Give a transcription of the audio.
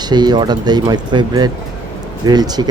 সেই অর্ডার দেই my favourite grill chicken.